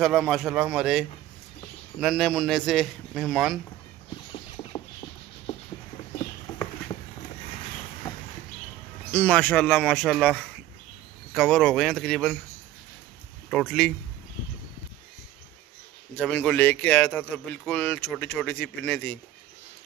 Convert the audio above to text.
माशाल्लाह माशाल्लाह हमारे नन्हे मुन्ने से मेहमान। माशाल्लाह माशाल्लाह कवर हो गए हैं तकरीबन टोटली। जब इनको लेके आया था तो बिल्कुल छोटी छोटी सी पिन्ने थी।